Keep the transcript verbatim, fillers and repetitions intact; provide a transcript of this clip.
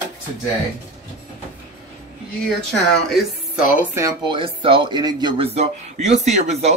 Today. Yeah, child, it's so simple. It's so, and it your result. You'll see a result.